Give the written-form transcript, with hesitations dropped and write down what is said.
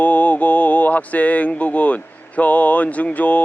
고 학생부군 현증조.